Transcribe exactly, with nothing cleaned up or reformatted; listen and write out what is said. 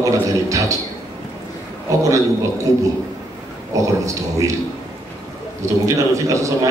Wako na gari tatu, wako na nyumba kubwa, wako na watoto wawili. Mtoto mwingine amefika sasa.